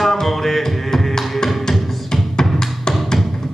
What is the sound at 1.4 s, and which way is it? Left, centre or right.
Music, centre.